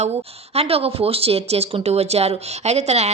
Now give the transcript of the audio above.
అంటూ ఒక post share చేసుకుంటూ వచ్చారు. అయితే తన.